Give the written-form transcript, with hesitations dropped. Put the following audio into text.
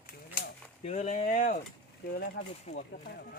เจอแล้ว เจอแล้วครับเห็ดปวกครับ